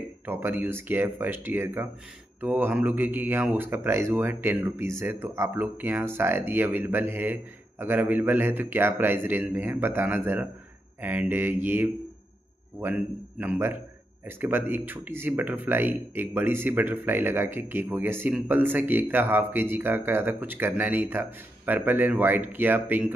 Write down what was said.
Topper use किया है first year का। तो हम लोग के यहाँ उसका प्राइस वो है 10 रुपीज़ है। तो आप लोग के यहाँ शायद ये अवेलेबल है, अगर अवेलेबल है तो क्या प्राइस रेंज में है बताना ज़रा। एंड ये 1 नंबर। इसके बाद एक छोटी सी बटरफ्लाई, एक बड़ी सी बटरफ्लाई लगा के केक हो गया। सिंपल सा केक था, हाफ के जी का, ज़्यादा कुछ करना नहीं था। Purple and white किया, पिंक।